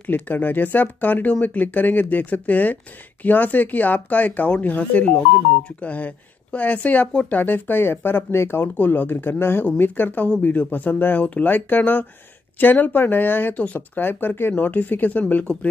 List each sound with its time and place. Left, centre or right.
0.0 s speech: left
8.7 s speech: left
14.5 s speech: left